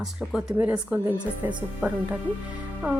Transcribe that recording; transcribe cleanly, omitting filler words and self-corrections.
లాస్ట్లో కొత్తిమీర వేసుకొని దించేస్తే సూపర్ ఉంటుంది.